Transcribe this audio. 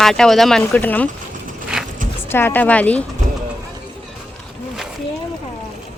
Start అవుదాం అనుకుంటున్నాం. Start అవ్వాలి.